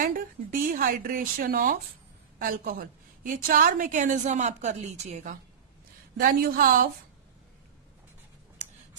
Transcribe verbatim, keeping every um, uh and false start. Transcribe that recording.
And dehydration of alcohol. ये चार mechanism आप कर लीजिएगा। Then you have.